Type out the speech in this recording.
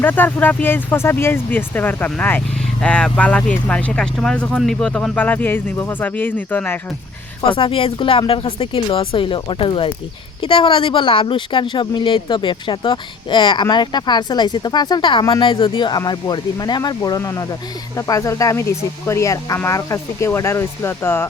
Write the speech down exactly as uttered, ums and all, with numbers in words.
আমরা তো আর পুরা পেঁয়াজ, পচা পেঁয়াজ বেচতে পারতাম না। বালা পেঁয়াজ মানুষে কাস্টমার যখন নিব তখন বালা পেঁয়াজ নিব, পচা পেঁয়াজ নিত না। পচা পেঁয়াজগুলো আমরা কাছ থেকে লস হইলো ওটাও আর কি। কিতা করা দিব, লাভ লুকসান সব মিলিয়ে তো ব্যবসা। তো আমার একটা পার্সেল আইছে, তো পার্সেলটা আমার নাই যদিও আমার বড়দির, মানে আমার বড় ননদর। তো পার্সেলটা আমি রিসিভ করি আর আমার কাছ থেকে অর্ডার হয়েছিল তো।